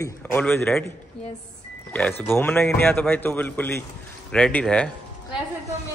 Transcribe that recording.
Always ready. Yes. Yes, घूमने की नहीं आता भाई तो बिल्कुल ही रेडी रहे। वैसे तो।